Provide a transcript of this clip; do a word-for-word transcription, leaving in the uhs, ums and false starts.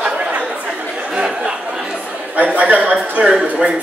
I, I got I cleared it with Wayne.